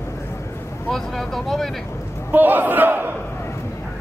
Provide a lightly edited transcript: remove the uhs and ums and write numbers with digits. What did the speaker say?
Pozdrav domovini! Pozdrav!